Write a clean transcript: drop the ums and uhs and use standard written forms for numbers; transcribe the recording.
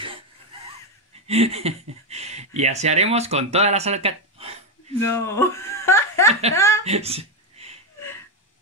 Y así haremos con todas las alcachofas. No.